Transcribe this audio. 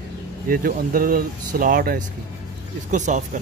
ये जो अंदर स्लॉट है इसकी, इसको साफ़ करना।